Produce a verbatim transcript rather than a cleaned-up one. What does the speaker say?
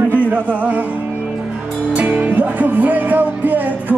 Iubirea ta. Dacă vrei ca un pierd.